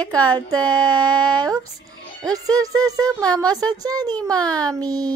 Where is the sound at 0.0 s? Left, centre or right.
Centre.